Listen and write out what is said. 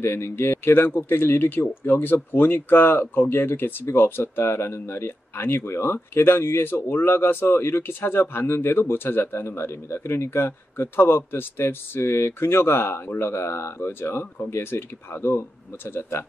되는 게 계단 꼭대기를 이렇게 여기서 보니까 거기에도 개츠비가 없었다라는 말이 아니고요. 계단 위에서 올라가서 이렇게 찾아봤는데도 못 찾았다는 말입니다. 그러니까 그 top of the steps에 그녀가 올라간 거죠. 거기에서 이렇게 봐도 못 찾았다.